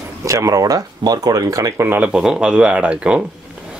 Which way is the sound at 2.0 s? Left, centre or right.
Centre.